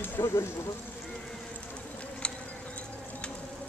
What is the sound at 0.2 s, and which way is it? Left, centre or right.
Speech, left.